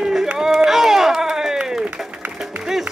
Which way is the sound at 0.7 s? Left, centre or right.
Centre.